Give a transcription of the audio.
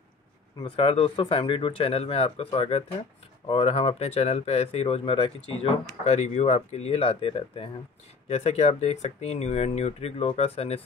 नमस्कार दोस्तों, family dude channel में आपका स्वागत है और हम अपने चैनल पे ऐसे ही रोज़मर्रा की चीज़ों का रिव्यू आपके लिए लाते रहते हैं। जैसा कि आप देख सकते हैं, न्यूट्री ग्लो का सन।